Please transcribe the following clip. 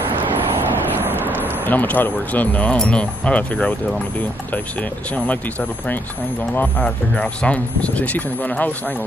And I'm gonna try to work something though. I don't know. I gotta figure out what the hell I'm gonna do type shit. Cause she don't like these type of pranks. I ain't gonna lie. I gotta figure out something. So since she finna go in the house, I ain't gonna